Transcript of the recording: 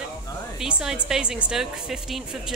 BSides Basingstoke, 15th of July.